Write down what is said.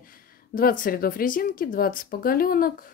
20 рядов резинки, 20 погаленок.